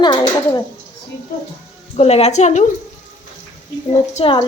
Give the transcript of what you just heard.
না, এটা দেবে। গলে গেছে আলু, মনে হচ্ছে আলু।